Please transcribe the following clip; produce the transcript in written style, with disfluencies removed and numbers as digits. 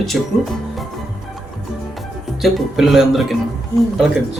చెప్పు చెప్పు పిల్లలందరికీ పలకరించు.